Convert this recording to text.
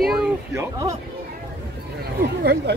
You. Yep. Oh.